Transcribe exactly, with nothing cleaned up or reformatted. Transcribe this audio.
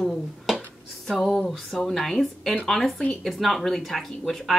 So, so nice. And honestly, it's not really tacky, which I